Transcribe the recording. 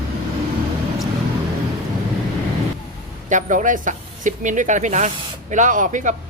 จับดอกได้10 มิลด้วยกันพี่นะ เวลาออกพี่ก็